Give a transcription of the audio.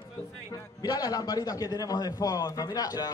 Mirá las lamparitas que tenemos de fondo, mirá.